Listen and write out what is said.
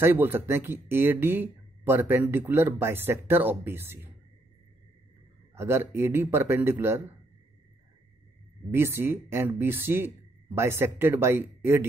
ही बोल सकते हैं कि AD perpendicular bisector of BC। अगर AD perpendicular BC and BC bisected by AD।